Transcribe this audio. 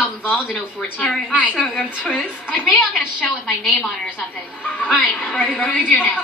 Involved in 014. All right, so we got a twist. Like maybe I'll get a show with my name on it or something. All right, what do we do now?